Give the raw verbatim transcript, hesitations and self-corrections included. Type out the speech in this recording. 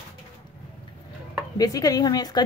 Basically हमें इसका।